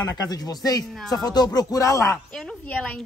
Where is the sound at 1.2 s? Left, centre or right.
Left.